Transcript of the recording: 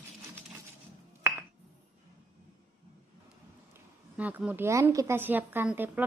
Nah, kemudian kita siapkan teflon.